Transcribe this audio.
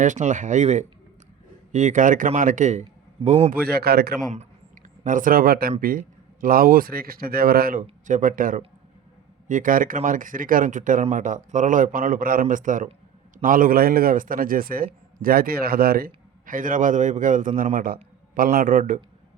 National highway. ఈ కార్యక్రమానికి భూమి పూజ కార్యక్రమం నరసరావుపేట ఎంపీ లావు శ్రీకృష్ణదేవరాయలు చేపట్టారు. ఈ కార్యక్రమానికి శ్రీకారం చుట్టారన్నమాట. త్వరలో పనులు ప్రారంభిస్తారు. 4 లైన్లుగా విస్తరణ చేసే జాతీయ రహదారి హైదరాబాద్ వైపుగా వెళ్తుందన్నమాట. పల్నాడు రోడ్డు.